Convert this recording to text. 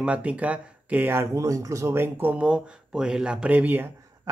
Temática que algunos incluso ven como pues la previa.